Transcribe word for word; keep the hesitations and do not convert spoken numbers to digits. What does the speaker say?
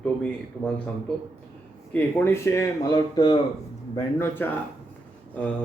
तो मी तुम्हाला सांगतो की एकोणीसशे मला वाटतं ब्याण्णवच्या.